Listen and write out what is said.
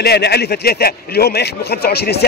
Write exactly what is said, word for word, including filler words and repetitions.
أنا الف ثلاثة اللي هم يخدموا خمسة وعشرين ساعة.